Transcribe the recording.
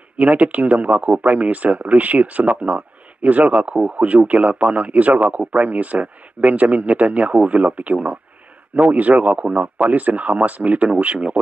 United Kingdom ghakhu Prime Minister Rishi Sunak no Israel ghakhu huju kelo pano Israel ghakhu Prime Minister Benjamin Netanyahu vilo pikeu no, no Israel ghakhu no Palestine Hamas militant ghushimiqo.